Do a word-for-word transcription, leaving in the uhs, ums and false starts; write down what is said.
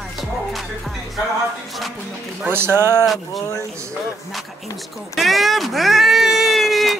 What's up, boys? Jimmy!